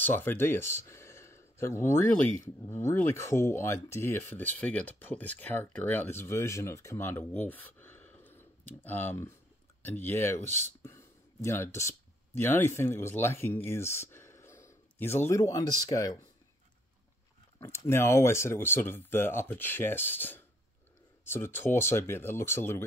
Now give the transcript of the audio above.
Sifo-Dyas. So really, really cool idea for this figure to put this character out, this version of Commander Wolffe. And yeah, it was, you know, just the only thing that was lacking is he's a little underscale. Now, I always said it was sort of the upper chest, sort of torso bit that looks a little bit